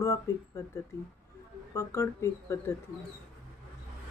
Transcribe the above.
पीक पद्धती, पकड पीक पद्धती.